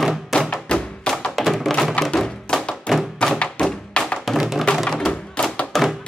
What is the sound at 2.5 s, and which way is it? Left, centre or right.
Thump, left.